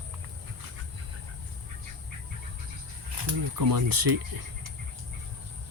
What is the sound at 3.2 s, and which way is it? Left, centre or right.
Speech, right.